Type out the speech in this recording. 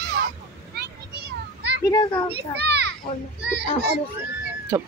Biraz alta. Orası. Tamam.